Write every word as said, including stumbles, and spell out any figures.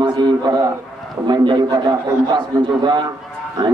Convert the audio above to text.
Masih para pemain daripada Kompas mencoba. Nah,